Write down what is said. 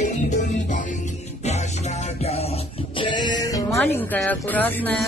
Маленькая, аккуратная.